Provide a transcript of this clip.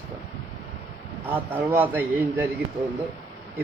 ఆ తర్వాత ఏం జరుగుతుందో.